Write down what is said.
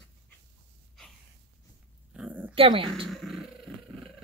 Go round.